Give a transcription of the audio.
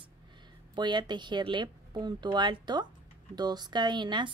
Voy a tejerle punto alto, 2 cadenas.